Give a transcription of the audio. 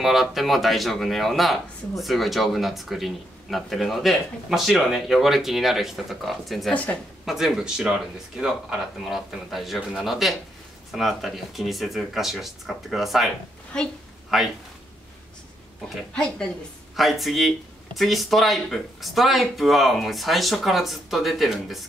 もらっても大丈夫なようなすごい丈夫な作りになってるので、まあ、白ね、汚れ気になる人とか全然、確かに、まあ、全部白あるんですけど、洗ってもらっても大丈夫なので、そのあたりは気にせずガシガシ使ってください。はい。はい。OK。はい、大丈夫です。はい、次ストライプ。ストライプはもう最初からずっと出てるんです。